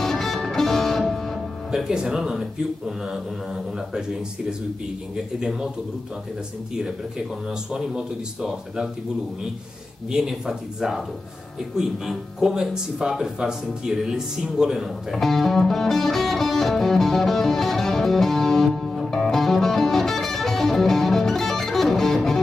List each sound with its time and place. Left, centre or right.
0.0 s music: centre
1.7 s speech: centre
5.1 s speech: centre
6.7 s speech: centre
10.1 s speech: centre